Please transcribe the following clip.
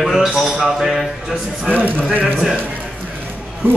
Willis, Top Band. Justin Smith. I think that's it. Cool.